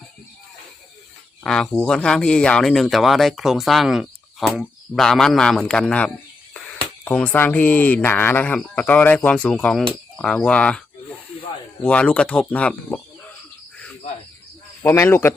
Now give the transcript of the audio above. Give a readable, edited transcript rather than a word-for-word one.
หูค่อนข้างที่จะยาวนิดนึง แต่ว่าได้โครงสร้างของบรามันมาเหมือนกันนะครับ โครงสร้างที่หนานะครับ แล้วก็ได้ความสูงของ วัวลูกกระทบนะครับ บ่แม่นลูกกระ